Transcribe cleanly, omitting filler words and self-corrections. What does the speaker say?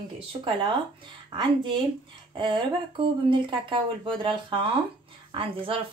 الشوكولا. عندي ربع كوب من الكاكاو البودرة الخام، عندي ظرف.